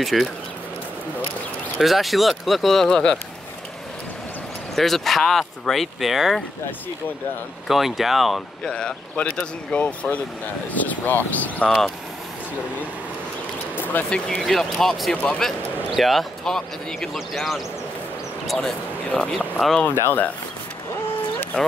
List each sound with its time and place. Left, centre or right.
0.1 s speech: centre
1.8 s speech: centre
4.7 s speech: centre
7.6 s speech: centre
8.7 s speech: centre
14.1 s speech: centre
15.9 s speech: centre
19.1 s speech: centre
19.8 s speech: left